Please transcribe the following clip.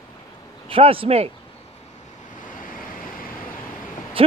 Trust me.